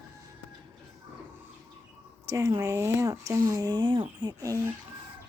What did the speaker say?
แจ้งแล้ว แจ้งแล้ว แอ๊กแอ๊ก